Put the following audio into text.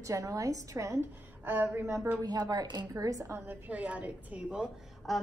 Generalized trend. Remember, we have our anchors on the periodic table.